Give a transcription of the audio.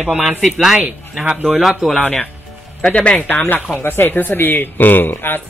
ประมาณ 10 ไร่นะครับ โดยรอบตัวเราเนี่ย ก็จะแบ่งตามหลักของเกษตรทฤษฎี